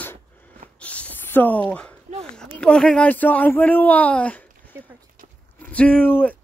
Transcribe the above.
So, okay guys, so I'm going to do.